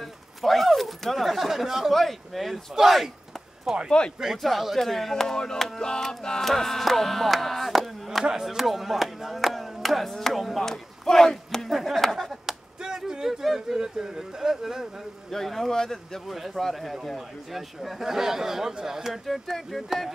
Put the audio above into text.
Fight! No, it's fight, man. It's fight! Fight! Fight! Fatality! Mortal Kombat! Test your might! Test your might! Test your might! Fight! Yo, you know who had that? The Devil Wears Prada had that. The intro. Yeah.